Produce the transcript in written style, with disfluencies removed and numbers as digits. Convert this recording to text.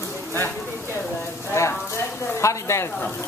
Hadi Hadi.